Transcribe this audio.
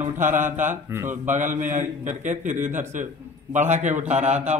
उठा रहा था तो बगल में करके फिर इधर से बढ़ा के उठा रहा था।